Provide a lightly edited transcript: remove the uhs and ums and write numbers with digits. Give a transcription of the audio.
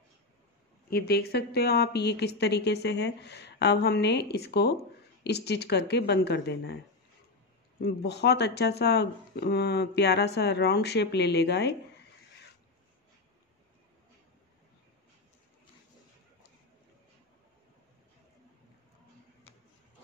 ये देख सकते हो आप ये किस तरीके से है। अब हमने इसको स्टिच करके बंद कर देना है। बहुत अच्छा सा प्यारा सा राउंड शेप ले लेगा ये।